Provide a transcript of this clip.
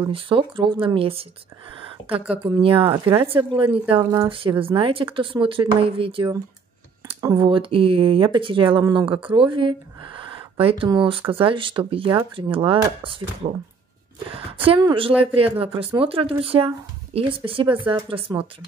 Сок ровно месяц. Так как у меня операция была недавно, все вы знаете, кто смотрит мои видео. Вот, и я потеряла много крови, поэтому сказали, чтобы я приняла свеклу. Всем желаю приятного просмотра, друзья, и спасибо за просмотр.